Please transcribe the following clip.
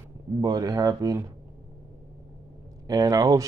But it happened. And I hope